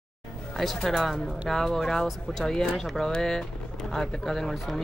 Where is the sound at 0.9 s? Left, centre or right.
Centre.